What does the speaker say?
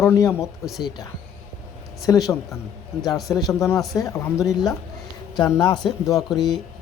নিয়ামত হচ্ছে এটা, ছেলে সন্তান। যার ছেলে সন্তান আছে আলহামদুলিল্লাহ, যার না আছে দোয়া করি।